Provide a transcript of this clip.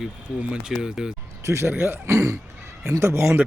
మంచి చూశారుగా ఎంత బాగుంది.